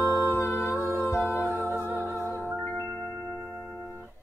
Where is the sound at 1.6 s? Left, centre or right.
Right.